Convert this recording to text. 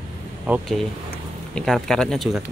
Oke, ini karet-karetnya juga.